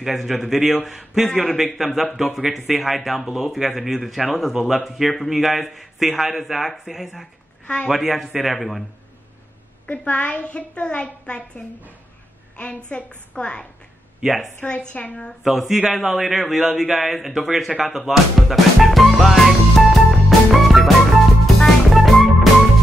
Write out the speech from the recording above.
You guys enjoyed the video, please give it a big thumbs up. Don't forget to say hi down below if you guys are new to the channel, because we'll love to hear from you guys. Say hi to Zach. Say hi, Zach. Hi. What do you have to say to everyone? Goodbye. Hit the like button and subscribe. Yes. To our channel. So see you guys all later. We love you guys. And don't forget to check out the vlog. It goes up at noon. Bye. Say bye. Bye.